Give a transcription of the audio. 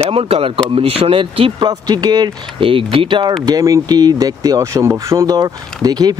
Lemon colour কম্বিনেশনের chip প্লাস্টিকের এই গিটার গেমিংটি দেখতে অসম্ভব সুন্দর, দেখেই।